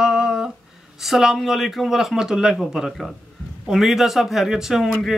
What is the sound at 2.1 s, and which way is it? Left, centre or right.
A man's voice, centre.